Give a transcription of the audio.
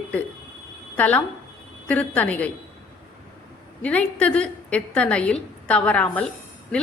8. தலம் திருத்தணிகை. நினைத்தது எத்தனையில் தவறாமல்.